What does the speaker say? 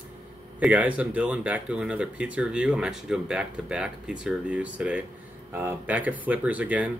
Hey guys, I'm Dylan, back doing another pizza review. I'm actually doing back-to-back pizza reviews today. Back at Flipperz again.